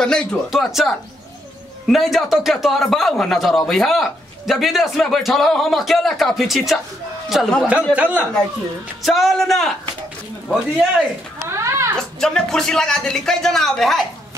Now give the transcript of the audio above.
नहीं जो। तो चल नहीं जातो के तोहर बाऊ नजर अबै है जब विदेश में बैठल हो हम अकेले काफी छी। चल चल चल चल ना चल ना भौजी। ये जब मैं कुर्सी लगा देली कई जना आवे है।